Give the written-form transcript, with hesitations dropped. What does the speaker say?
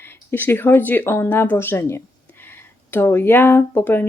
Jeśli chodzi o nawożenie, to ja popełniłam